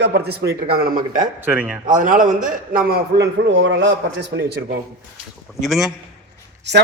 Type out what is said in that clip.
Purchase பண்ணிட்டு இருக்காங்க நம்ம கிட்ட. சரிங்க. அதனால வந்து நம்ம full and full ஓவராலாக பர்ச்சேஸ் பண்ணி வச்சிருக்கோம். இதுங்க?